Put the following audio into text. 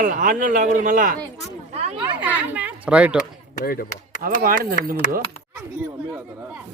ఆడినోళ్ళు రాకూడదు మళ్ళా. Right. Right అబ్బా. అవ్వ ఆడింది ముందు.